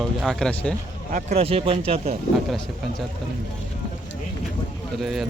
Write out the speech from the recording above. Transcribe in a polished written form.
1100. 1175. 1175. तर या.